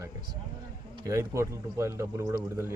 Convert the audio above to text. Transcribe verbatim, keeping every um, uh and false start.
Package ఈ ఐదు కోట్ల రూపాయల డబ్బులు కూడా విడుదల.